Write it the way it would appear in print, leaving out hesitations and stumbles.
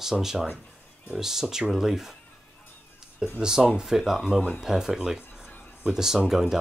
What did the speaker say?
Sunshine. It was such a relief. The song fit that moment perfectly, with the sun going down.